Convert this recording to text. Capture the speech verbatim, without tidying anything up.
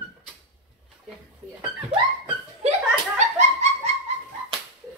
Yeah, see ya.